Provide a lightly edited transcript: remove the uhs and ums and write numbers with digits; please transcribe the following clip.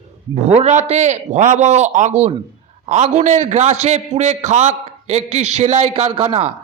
ভোররাতে ভয়াবহ আগুন, আগুনের গ্রাসে পুড়ে খাক একটি সেলাই কারখানা।